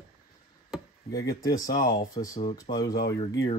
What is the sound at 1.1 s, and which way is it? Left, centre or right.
Speech, centre.